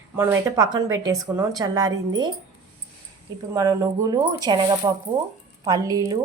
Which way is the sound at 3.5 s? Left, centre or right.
Centre.